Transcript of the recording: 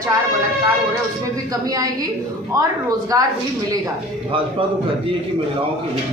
बलात्कार हो रहे हैं उसमें भी कमी आएगी और रोजगार भी मिलेगा। भाजपा तो कहती है कि महिलाओं के हित।